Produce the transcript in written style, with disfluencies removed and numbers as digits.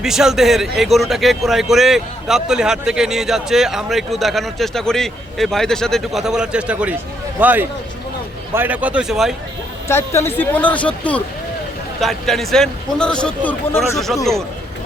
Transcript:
বিশাল দেহের এই গরুটাকে ক্রয় করে গাবতলী হাট থেকে নিয়ে যাচ্ছে। আমরা একটু দেখানোর চেষ্টা করি, এই ভাইদের সাথে একটু কথা বলার চেষ্টা করি। ভাই, ভাইটা কত হয়েছে ভাই? চারটা নিছি 1570। চারটা নিছেন? 1570, 1570। 1570।